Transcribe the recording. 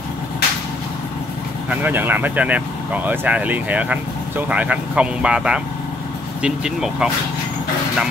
Khánh có nhận làm hết cho anh em. Còn ở xa thì liên hệ Khánh, số điện thoại Khánh 038 9910.